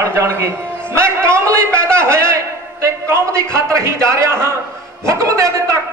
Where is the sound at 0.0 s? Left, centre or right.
Right.